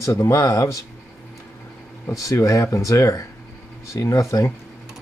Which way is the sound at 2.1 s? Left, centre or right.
Left.